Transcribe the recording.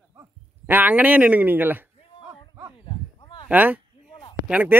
அங்கனே நின்னுங்க நீங்கள. ஆ, எனக்கு.